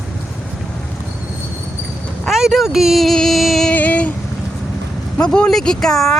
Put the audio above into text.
Ay, Dugi! Mabulig ikaw?